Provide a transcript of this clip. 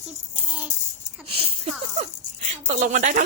11 32 ตกลงมันได้เท่า